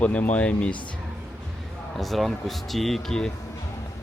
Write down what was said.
Немає місць. А зранку стільки.